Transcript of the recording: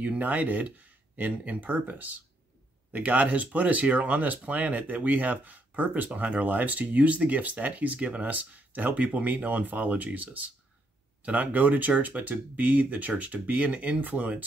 United in purpose. That God has put us here on this planet, that we have purpose behind our lives to use the gifts that he's given us to help people meet, know, and follow Jesus. To not go to church, but to be the church, to be an influence.